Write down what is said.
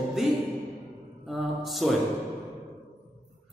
Of the soil.